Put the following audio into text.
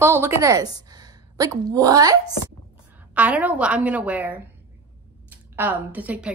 Full. Look at this. Like, what? I don't know what I'm gonna wear to take pictures.